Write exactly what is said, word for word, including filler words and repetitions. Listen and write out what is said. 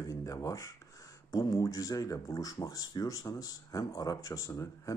Evinde var. Bu mucizeyle buluşmak istiyorsanız hem Arapçasını hem